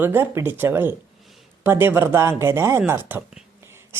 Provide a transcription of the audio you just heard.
പിടിച്ചവൾ, പതിവ്രതാംഗന എന്നർത്ഥം.